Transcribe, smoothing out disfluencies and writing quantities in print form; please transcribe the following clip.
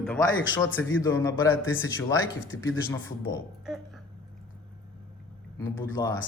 Давай, якщо це відео набере 1000 лайків, ти підеш на футбол. Ну, будь ласка.